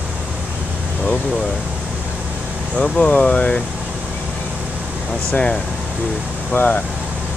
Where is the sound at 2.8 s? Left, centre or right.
Left.